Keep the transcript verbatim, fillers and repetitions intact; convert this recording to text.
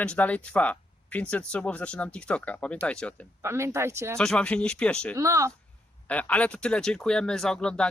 Dalej trwa. pięćset subów, zaczynam TikToka. Pamiętajcie o tym. Pamiętajcie. Coś wam się nie śpieszy. No. E, Ale to tyle, dziękujemy za oglądanie.